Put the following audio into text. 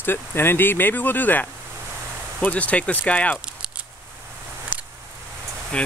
And indeed, maybe we'll do that. We'll just take this guy out. And